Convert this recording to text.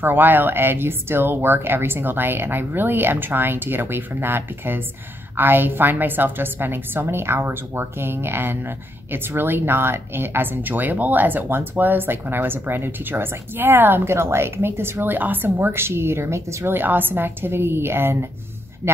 For a while and you still work every single night. And I really am trying to get away from that because I find myself just spending so many hours working and it's really not as enjoyable as it once was. Like when I was a brand new teacher, I was like, yeah, I'm gonna like make this really awesome worksheet or make this really awesome activity. And now